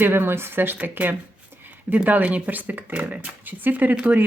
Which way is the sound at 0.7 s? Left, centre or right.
Right.